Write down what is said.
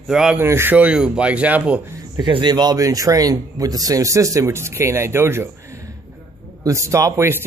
They're all going to show you by example because they've all been trained with the same system, which is K9 Dojo. Let's stop wasting.